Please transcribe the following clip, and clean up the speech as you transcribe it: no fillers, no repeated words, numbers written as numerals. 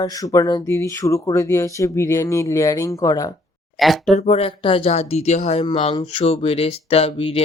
আর সুপর্ণা দিদি শুরু করে দিয়েছে বিরিয়ানি লেয়ারিং করা। একটার পর একটা যা দিতে হয়, মাংস, বেরেস্তা, বিরিয়ানি।